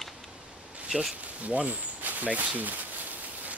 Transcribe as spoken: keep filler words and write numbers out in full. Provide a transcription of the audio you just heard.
Just one magazine.